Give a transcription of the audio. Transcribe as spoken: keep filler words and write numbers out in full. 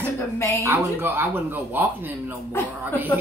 The mange. I wouldn't go. I wouldn't go walking in no more. I mean,